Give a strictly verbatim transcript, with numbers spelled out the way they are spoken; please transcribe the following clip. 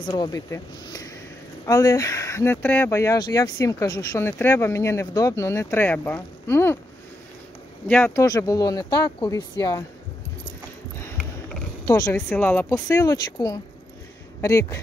Зробите. Але не треба, я ж я всім кажу, що не треба, мені невдобно, не треба. Ну, я теж було не так, колись я теж висилала посилочку. Рік.